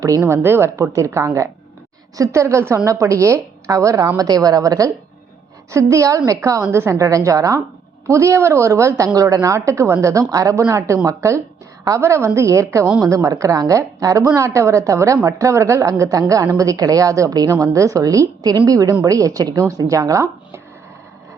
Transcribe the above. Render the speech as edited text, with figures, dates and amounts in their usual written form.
அப்படின்னு வந்து வற்புறுத்தியிருக்காங்க. சித்தர்கள் சொன்னபடியே அவர் ராமதேவர் அவர்கள் சித்தியால் மெக்கா வந்து சென்றடைஞ்சாராம். புதியவர் ஒருவர் தங்களோட நாட்டுக்கு வந்ததும் அரபு நாட்டு மக்கள் அவரை வந்து ஏற்கவும் வந்து மறுக்கிறாங்க. அரபு நாட்டவரை தவிர மற்றவர்கள் அங்கு தங்க அனுமதி கிடையாது அப்படின்னு வந்து சொல்லி திரும்பி விடும்படி எச்சரிக்கையும் செஞ்சாங்களாம்.